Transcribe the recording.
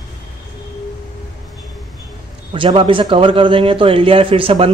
और जब आप इसे कवर कर देंगे तो LDR फिर से बंद।